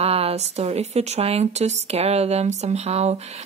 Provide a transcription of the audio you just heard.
Or if you're trying to scare them somehow.